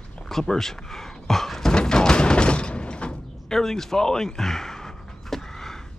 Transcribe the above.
Clippers. Oh, everything's falling.